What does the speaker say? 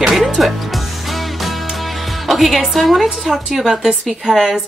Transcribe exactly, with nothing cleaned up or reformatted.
Get right into it. Okay guys, so I wanted to talk to you about this because